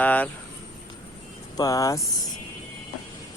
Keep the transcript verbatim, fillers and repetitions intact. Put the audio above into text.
চার, পাঁচ।